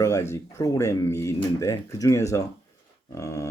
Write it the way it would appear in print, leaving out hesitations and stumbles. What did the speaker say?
가지 프로그램이 있는데 그 중에서